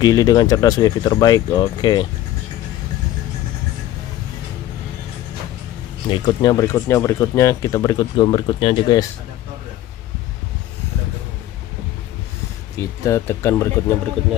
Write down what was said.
Pilih dengan cerdas WiFi terbaik. Oke. Berikutnya, berikutnya, berikutnya, kita berikutnya aja guys. Kita tekan berikutnya, berikutnya.